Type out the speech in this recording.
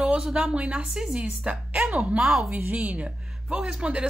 Da mãe narcisista. É normal, Virgínia? Vou responder.